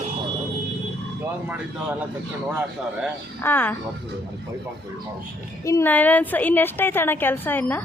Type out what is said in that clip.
Close ಮಾಡಿದ್ದು ಎಲ್ಲ ಕಟ್ಕೊಂಡು ಓಡಾಡ್ತಾವ್ರೆ. ಇವತ್ತು ಅಲ್ಲಿ ಪೈಪ್ ಹಾಕಿ ಇದು ಮಾಡ್ಬಿಟ್ಟು. ಇನ್ನು ಎಷ್ಟೈತಣ್ಣ ಕೆಲಸ ಇನ್ನು?